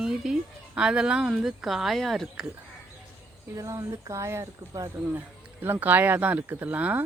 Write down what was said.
மீதி அதெல்லாம் வந்து காயாக இருக்குது. இதெல்லாம் வந்து காயாக இருக்குது பாருங்க. இதெல்லாம் காயாக தான் இருக்குது. இதெல்லாம்.